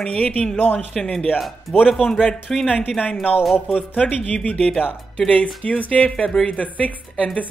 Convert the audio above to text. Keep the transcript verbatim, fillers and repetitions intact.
twenty eighteen launched in India. Vodafone Red three ninety-nine now offers thirty G B data. Today is Tuesday, February the sixth, and this